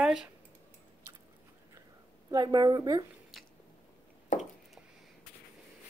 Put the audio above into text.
Guys, like my root beer?